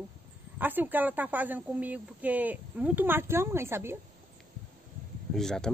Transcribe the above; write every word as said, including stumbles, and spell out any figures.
Assim, o que ela tá fazendo comigo, porque muito mais que a mãe, sabia? Exatamente.